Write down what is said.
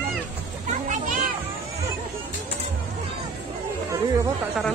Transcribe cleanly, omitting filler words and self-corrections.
Jadi apa tak saran.